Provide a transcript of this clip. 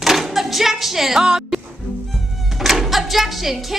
Objection! Objection!